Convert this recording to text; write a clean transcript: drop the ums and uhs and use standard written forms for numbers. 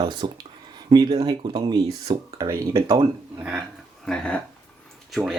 สุข มีเรื่องให้คุณต้องมีสุขอะไรอย่างนี้เป็นต้นนะฮะ ช่วงระยะ